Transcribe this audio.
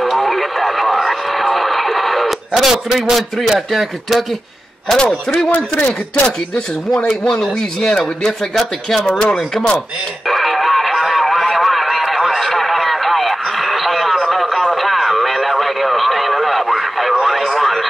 Won't get that far. Hello, 313 out there in Kentucky. Hello, 313 in Kentucky. This is 181 Louisiana. We definitely got the camera rolling. Come on. 181, man, they want to stop in there and tell you. See on the book all the time, man, that radio's standing up. 8181.